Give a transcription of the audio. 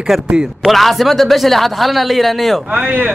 Kartiin. War caasimadda besha lixaad xalana la yidhaahniyo.